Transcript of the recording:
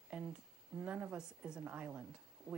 And none of us is an island.